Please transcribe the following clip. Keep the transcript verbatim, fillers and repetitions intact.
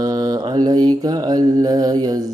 عليك ألا.